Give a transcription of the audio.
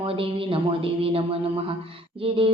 देवी नमो देवी नमो नमः. जी देवी.